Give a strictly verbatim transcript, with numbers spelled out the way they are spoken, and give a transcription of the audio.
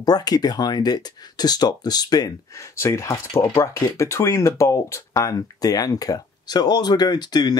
Bracket behind it to stop the spin. So you'd have to put a bracket between the bolt and the anchor. So all we're going to do